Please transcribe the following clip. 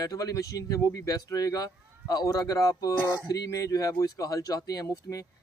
वाली मशीन से वो भी बेस्ट रहेगा। और अगर आप फ्री में जो है वो इसका हल चाहते हैं मुफ्त में।